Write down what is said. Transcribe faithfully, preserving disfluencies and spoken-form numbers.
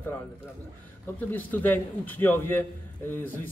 Teatralny, prawda? No to byli studenci, uczniowie z.